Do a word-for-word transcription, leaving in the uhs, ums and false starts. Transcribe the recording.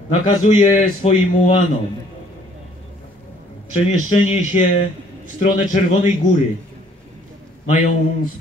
Nakazuje swoim ułanom przemieszczenie się w stronę Czerwonej Góry. Mają.